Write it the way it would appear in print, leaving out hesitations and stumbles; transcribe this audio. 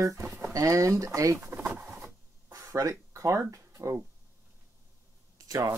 And a credit card. Oh, God.